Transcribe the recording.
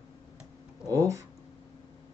Of.